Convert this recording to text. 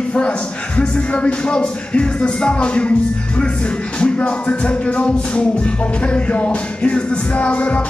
Fresh. Listen very close, here's the style I use. Listen, we about to take it old school. Okay, y'all, here's the style that I